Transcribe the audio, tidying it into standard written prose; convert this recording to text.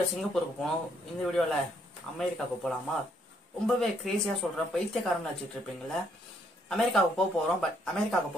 சிங்கப்பூருக்கு போனோம். இந்த வீடியோவில் அமெரிக்காவுக்கு போகலாமா? ரொம்பவே கிரேசியாக சொல்கிறேன், பைத்தியக்காரன் வச்சுட்டு இருப்பீங்களே. அமெரிக்காவுக்கு போக போகிறோம். பட் அமெரிக்காவுக்கு.